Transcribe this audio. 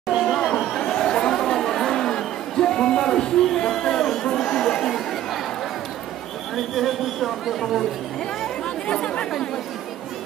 आणि ते हे दृश्य आपल्या समोर.